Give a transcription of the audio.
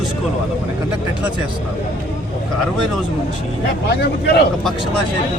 చూసుకోవాలి వాళ్ళు మన కండక్ట్ ఎట్లా చేస్తున్నారు. ఒక 60 రోజుల నుంచి ఒక పక్షపాత.